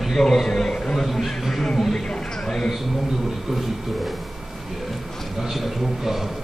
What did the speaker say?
비가 와서 오늘 좀 신문중이 과연 성공적으로 이끌 수 있도록 날씨가 좋을까 하고.